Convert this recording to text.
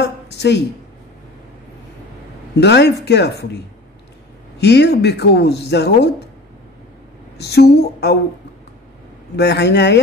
3، drive carefully here because the road، سوق أو بعناية.